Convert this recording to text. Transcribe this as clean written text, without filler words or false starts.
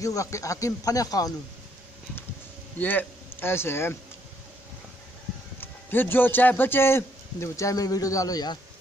हकीम फने खान। ये ऐसे है। फिर जो चाय बचे, देखो चाय में वीडियो डालो यार।